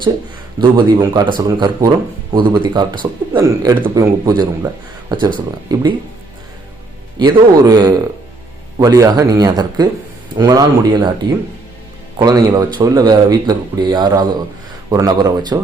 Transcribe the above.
தூபதீபம் காட்ட சொல்லுங்கள், கற்பூரம் ஊதுபத்தி காட்ட சொல்லுங்கள், தென் எடுத்து போய் உங்கள் பூஜை ரூமில் வச்சிட சொல்லுங்கள். இப்படி ஏதோ ஒரு வழியாக நீங்கள் அதற்கு உங்களால் முடியலாட்டியும் குழந்தைங்களை வச்சோ இல்லை வேறு வீட்டில் இருக்கக்கூடிய யாராவது ஒரு நபரை வச்சோ.